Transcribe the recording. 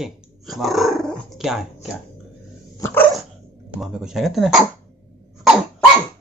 वहाँ पे क्या है, क्या है वहाँ पे कुछ है क्या तेरे?